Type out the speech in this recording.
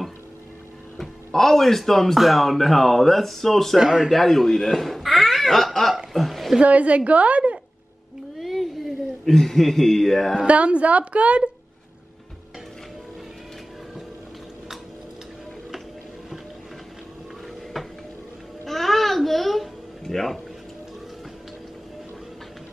Always thumbs down now. That's so sad. All right, Daddy will eat it. So is it good? Yeah. Thumbs up good? Good. Yeah.